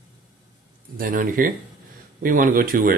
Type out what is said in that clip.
Then under here, we want to go to where